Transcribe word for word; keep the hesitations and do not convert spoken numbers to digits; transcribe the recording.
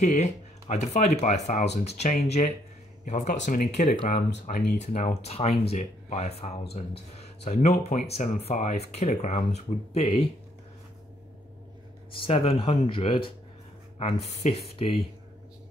Here, I divided by a thousand to change it. If I've got something in kilograms, I need to now times it by a thousand. So zero point seven five kilograms would be seven hundred and fifty.